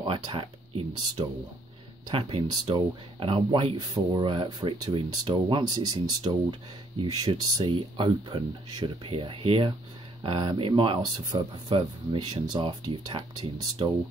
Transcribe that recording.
I tap install. Tap install, and I wait for it to install. Once it's installed, you should see open should appear here. It might ask for further permissions after you've tapped install.